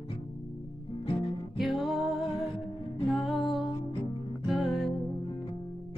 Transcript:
You're no good.